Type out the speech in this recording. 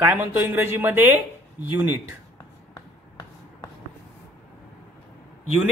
काय म्हणतो इंग्रजीमध्ये? युनिट.